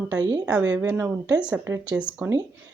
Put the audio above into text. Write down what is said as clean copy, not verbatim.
ఉంటాయి. అవి ఏవైనా ఉంటే సెపరేట్ చేసుకొని.